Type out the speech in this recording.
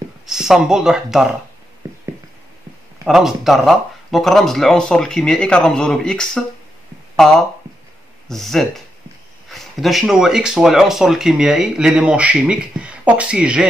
ال symbole واحد الذرة، رمز الذرة. Donc الرمز العنصر الكيميائي كنرمزوا له ب X A Z. إذا شنو هو X؟ هو العنصر الكيميائي، l'élément chimique، oxygène.